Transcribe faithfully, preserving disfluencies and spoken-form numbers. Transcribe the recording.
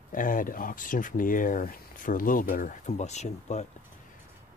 Add oxygen from the air for a little better combustion, but.